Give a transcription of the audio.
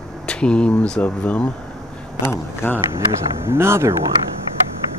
Teams of them. Oh my God, and there's another one.